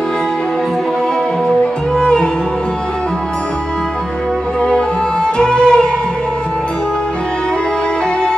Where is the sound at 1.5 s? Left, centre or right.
Centre.